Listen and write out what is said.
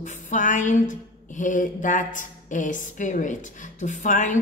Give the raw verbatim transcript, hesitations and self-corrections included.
Find that uh, spirit, to find.